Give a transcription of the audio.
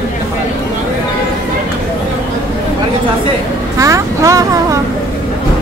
হ্যাঁ হ্যাঁ হ্যাঁ হ্যাঁ।